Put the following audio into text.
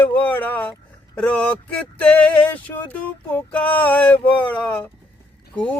ভরা, রক্তে শুধু পোকায় ভরা।